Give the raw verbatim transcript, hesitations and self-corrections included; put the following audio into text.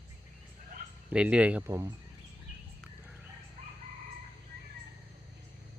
เรื่อยๆครับผม